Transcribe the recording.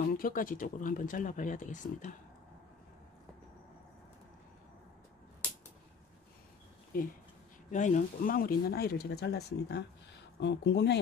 곁가지 쪽으로 한번 잘라봐야 되겠습니다. 예, 이 아이는 꽃망울이 있는 아이를 제가 잘랐습니다. 궁금해요.